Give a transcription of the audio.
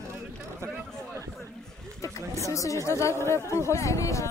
Tak si myslím, že to tak bude půl hodiny, že.